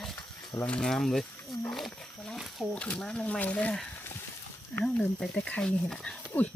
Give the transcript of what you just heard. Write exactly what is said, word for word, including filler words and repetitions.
กำลังงามเลย กำลังโผล่ขึ้นมาใหม่ๆเลยค่ะ อ้าวเริ่มไปแต่ไข่นี่ละอุ้ย